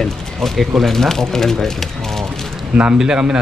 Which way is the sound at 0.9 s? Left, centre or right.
Centre.